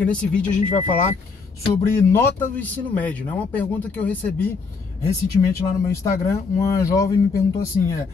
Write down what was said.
Nesse vídeo a gente vai falar sobre nota do ensino médio, né? Uma pergunta que eu recebi recentemente lá no meu Instagram, uma jovem me perguntou assim,